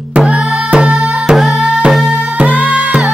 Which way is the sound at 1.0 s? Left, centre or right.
Centre.